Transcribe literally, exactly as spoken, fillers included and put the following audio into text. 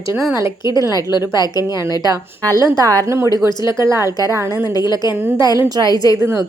പറ്റുന്ന നല്ല കിടിലനായിട്ടുള്ളൊരു പാക്ക് തന്നെയാണ് കേട്ടോ. നല്ല താരനും മുടി കൊഴിച്ചിലൊക്കെ ഉള്ള ആൾക്കാരാണെന്നുണ്ടെങ്കിലൊക്കെ എന്തായാലും ട്രൈ ചെയ്ത് നോക്കുക.